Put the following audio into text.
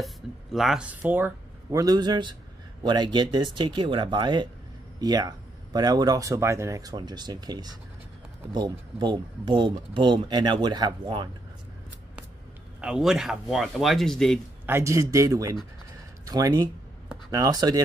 The last four were losers. Would I get this ticket? Would I buy it? Yeah. But I would also buy the next one just in case. Boom, boom, boom, boom. And I would have won. I would have won. Well, I just did win 20. And I also did.